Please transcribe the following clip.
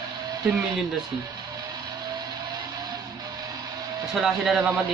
10 million na si. Tapos wala sila na naman.